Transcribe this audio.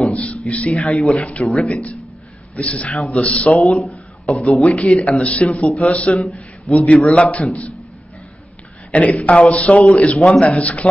You see how you will have to rip it. This is how the soul of the wicked and the sinful person will be reluctant. And if our soul is one that has